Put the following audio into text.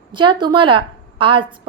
ज्या तुम्हाला आज.